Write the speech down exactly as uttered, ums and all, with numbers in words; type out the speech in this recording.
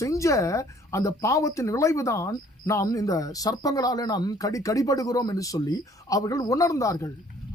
செஞ்ச அந்த பாவத்தின் விளைவுதான் நாம் இந்த சர்ப்பங்களாலே நாம் கடி கடிபடுகிறோம் என்று சொல்லி அவர்கள் உணர்ந்தார்கள்.